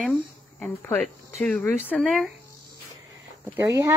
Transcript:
And put 2 roosts in there. But there you have